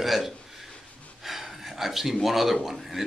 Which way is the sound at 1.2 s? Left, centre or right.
Centre.